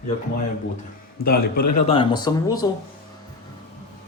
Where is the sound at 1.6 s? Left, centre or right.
Left.